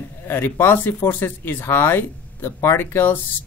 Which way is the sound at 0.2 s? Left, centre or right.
Left.